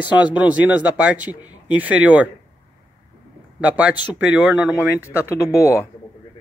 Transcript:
São as bronzinas da parte inferior. Da parte superior normalmente está tudo boa.